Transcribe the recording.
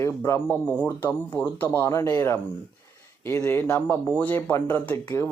பிரம்ம முகூர்த்தம் பொருத்தமான நேரம். இது நம்ம பூஜை பண்றதுக்கு.